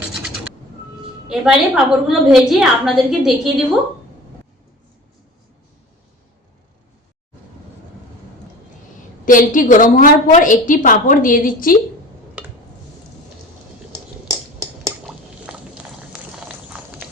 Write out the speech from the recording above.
এবারে পাঁপড়গুলো ভেজে আপনাদেরকে দেখিয়ে দেব। তেলটি গরম হওয়ার পর একটি পাঁপড় দিয়ে দিচ্ছি।